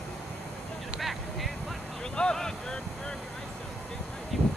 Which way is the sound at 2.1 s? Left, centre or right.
Centre.